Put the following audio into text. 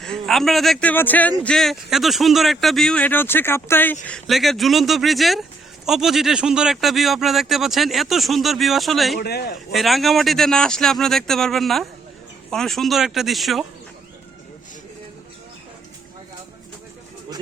আপনারা দেখতে পাচ্ছেন যে এত সুন্দর একটা ভিউ, এটা হচ্ছে কাপ্তাই লেকের ঝুলন্ত ব্রিজের অপোজিটে সুন্দর একটা ভিউ আপনারা দেখতে পাচ্ছেন। এত সুন্দর ভিউ আসলে এই রাঙ্গামাটিতে না আসলে আপনারা দেখতে পারবেন না, অনেক সুন্দর একটা দৃশ্য।